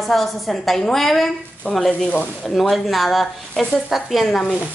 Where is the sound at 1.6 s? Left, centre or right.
Right.